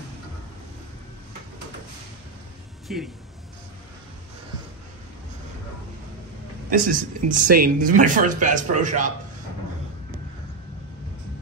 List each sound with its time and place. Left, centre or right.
2.9 s speech: centre
6.7 s speech: right